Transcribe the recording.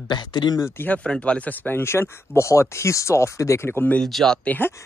बेहतरीन मिलती है। फ्रंट वाले सस्पेंशन बहुत ही सॉफ्ट देखने को मिल जाते हैं।